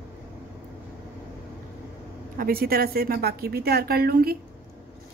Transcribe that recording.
अब इसी तरह से मैं बाकी भी तैयार कर लूँगी।